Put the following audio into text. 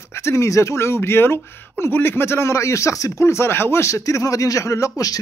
حتى الميزات والعيوب ديالو، ونقول لك مثلا رأيي الشخصي بكل صراحة، واش التليفون غادي ينجح ولا لا، واش.